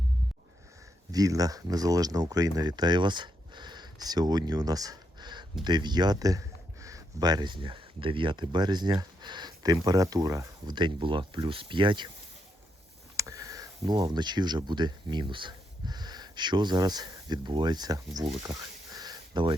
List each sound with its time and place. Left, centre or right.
1.1 s speech: centre
13.1 s speech: centre
18.9 s a sound: centre